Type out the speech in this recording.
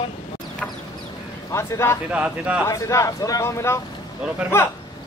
हाथ सीधा, सीधा, हाथ सीधा, हाथ सीधा, दोनों पाँव मिलाओ, दोनों पैर मिलाओ।